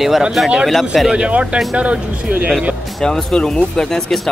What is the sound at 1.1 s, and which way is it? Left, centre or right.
Speech, right.